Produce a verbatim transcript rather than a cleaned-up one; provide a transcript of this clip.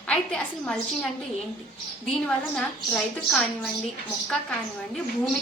అయితే అసలు మల్చింగ్ అంటే ఏంటి? దీని వలన రైతుకు కానివ్వండి, మొక్క కానివ్వండి, భూమి.